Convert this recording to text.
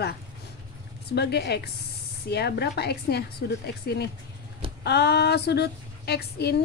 Sebagai X ya, berapa X-nya sudut X ini? Sudut X ini.